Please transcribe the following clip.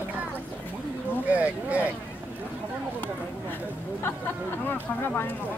깨. 정말 과자 많이 먹어.